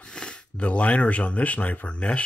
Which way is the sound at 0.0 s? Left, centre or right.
Centre.